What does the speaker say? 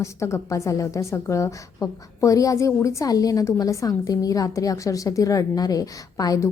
मस्त गप्पा झाल्या होत्या सगळं. परी आज एवढी चालली आहे ना, तुम्हाला सांगते मी, रात्री अक्षरशः ती रडणार आहे, पाय.